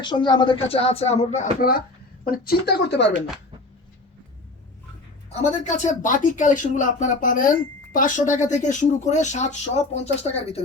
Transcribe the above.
যে আমাদের কাছে আছে, আপনারা মানে চিন্তা করতে পারবেন না। আমাদের কাছে বাটিক কালেকশনগুলো আপনারা পাবেন 500 টাকা থেকে শুরু করে 750 টাকার ভিতরে।